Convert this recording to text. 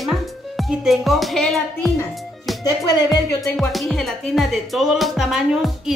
Y tengo gelatinas. Si usted puede ver, yo tengo aquí gelatinas de todos los tamaños y